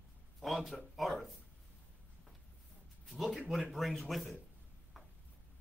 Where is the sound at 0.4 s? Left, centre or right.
Centre.